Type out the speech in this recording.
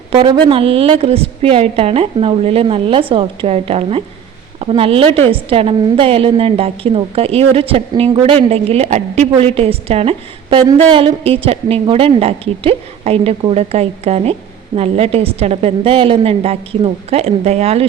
പുറമെ നല്ല ക്രിസ്പി ആയിട്ടാണ്, എന്നാൽ ഉള്ളിൽ നല്ല സോഫ്റ്റും ആയിട്ടാണ്. അപ്പോൾ നല്ല ടേസ്റ്റാണ്. എന്തായാലും ഒന്ന് ഉണ്ടാക്കി നോക്കുക. ഈ ഒരു ചട്നിയും കൂടെ ഉണ്ടെങ്കിൽ അടിപൊളി ടേസ്റ്റാണ്. അപ്പോൾ എന്തായാലും ഈ ചട്നിയും കൂടെ ഉണ്ടാക്കിയിട്ട് അതിന്റെ കൂടെ കഴിക്കാൻ നല്ല ടേസ്റ്റാണ്. അപ്പോൾ എന്തായാലും ഒന്ന് ഉണ്ടാക്കി നോക്കുക. എന്തായാലും.